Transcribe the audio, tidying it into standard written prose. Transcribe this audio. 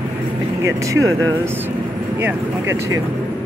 I can get two of those. Yeah, I'll get two.